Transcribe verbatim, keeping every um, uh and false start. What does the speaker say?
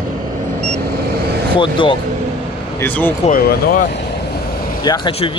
Хот-дог из Лукойла, но я хочу.